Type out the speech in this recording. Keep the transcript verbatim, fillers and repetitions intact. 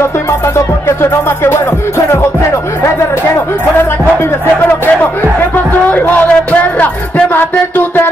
Lo estoy matando porque sueno más que bueno. Sueno el jontero, es de relleno. Con el racón vive siempre lo quemo. ¿Qué pasó, hijo de perra? Te maté tu.